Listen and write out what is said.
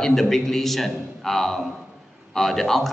In the big lesion, the outcome.